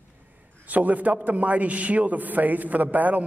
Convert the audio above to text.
So lift up the mighty shield of faith, for the battle